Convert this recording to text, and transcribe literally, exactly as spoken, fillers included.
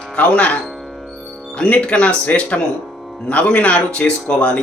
కావున అన్నిటికన్నా శ్రేష్టము నవమి నాడు చేసుకోవాలి.